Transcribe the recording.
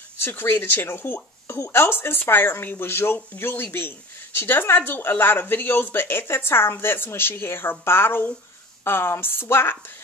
To create a channel. Who else inspired me was Yuli Bean. She does not do a lot of videos, but at that time, that's when she had her bottle swap.